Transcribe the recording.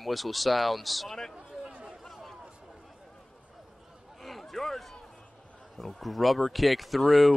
Whistle sounds. Little grubber kick through.